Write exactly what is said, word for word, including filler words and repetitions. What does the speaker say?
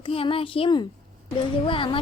ให้อาม่าชิม ดูสิว่าอาม่า